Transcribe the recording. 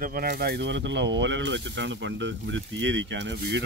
ഇതുപോലത്തുള്ള ഓലകൾ വെച്ചിട്ടാണ് പണ്ട് ഇവിടെ തീയരിക്കാൻ, വീട്.